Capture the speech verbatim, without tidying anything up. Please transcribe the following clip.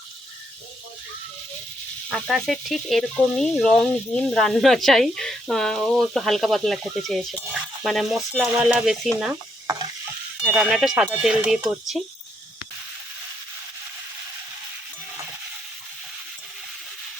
আকাশে ঠিক এরকমই রংহীন রান্না চাই। ও একটু হালকা পাতলা খেতে চেয়েছে, মানে মশলাওয়ালা বেশি না। রান্নাটা সাদা তেল দিয়ে করছি।